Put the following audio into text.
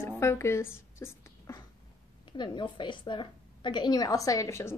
Focus. Just get in your face there. Okay, anyway, I'll say it if she doesn't.